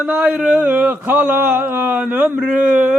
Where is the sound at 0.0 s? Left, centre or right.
Right.